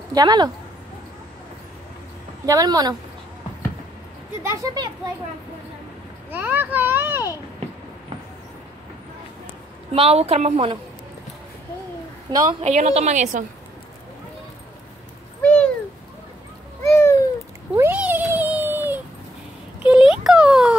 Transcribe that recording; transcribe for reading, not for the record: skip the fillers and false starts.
Llámalo. Llama al mono. Dude, that should be a playground for them. Vamos a buscar más monos. No, ellos no toman eso. ¡Uy! ¡Qué lico!